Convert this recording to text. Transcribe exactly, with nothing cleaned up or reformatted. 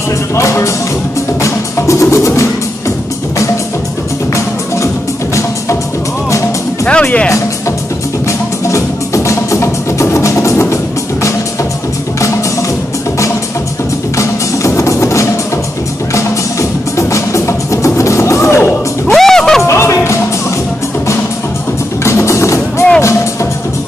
Send them over. Hell yeah! Oh! Woo! Kobe! Oh!